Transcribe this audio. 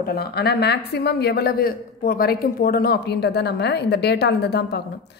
போடலாம். ஆனால் மேக்ஸிமம் எவ்வளவு வரைக்கும் போடணும் அப்படின்றத நம்ம இந்த டேட்டாலேருந்து தான் பார்க்கணும்.